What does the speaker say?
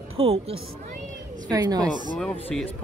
Pork. It's very nice. Pork. Well, obviously it's